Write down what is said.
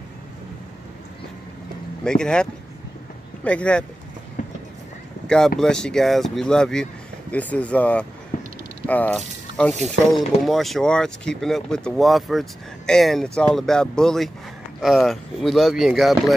Make it happen. Make it happen. God bless you guys. We love you. This is Uncontrollable Martial Arts, keeping up with the Wofffords, and it's all about Bully. We love you and God bless.